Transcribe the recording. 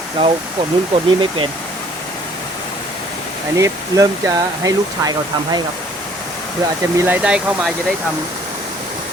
เรากดนู้นกดนี้ไม่เป็น อันนี้เริ่มจะให้ลูกชายเขาทำให้ครับ เพื่ออาจจะมีรายได้เข้ามาจะได้ทำ